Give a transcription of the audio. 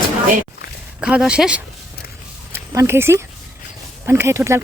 খাওয়া দাওয়া শেষ, পান খেয়েছি, পান খেয়ে ঠোঁট লাল।